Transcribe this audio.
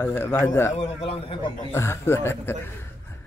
بعد. أول الظلام الحين.